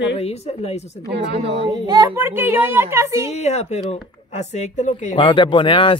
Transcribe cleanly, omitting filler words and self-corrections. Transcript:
Reírse, la hizo sentir mal. Es porque yo ya casi. Sí, hija, pero acepte lo que Cuando te pones